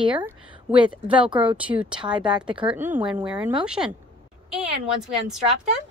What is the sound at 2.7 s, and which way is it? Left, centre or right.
Speech, centre.